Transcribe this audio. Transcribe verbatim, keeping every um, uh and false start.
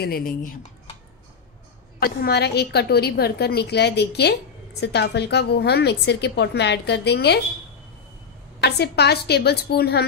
ले लेंगे हम। हमारा एक कटोरी भरकर निकला है, देखिए सीताफल का, वो हम मिक्सर के पॉट में ऐड कर देंगे। चार से पाँच टेबल स्पून हम।